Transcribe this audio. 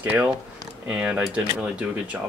Scale, and I didn't really do a good job.